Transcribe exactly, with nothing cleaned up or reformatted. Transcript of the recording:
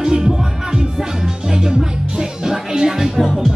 Mo ang aking sound. Kaya mic check, bra, kailangan ko.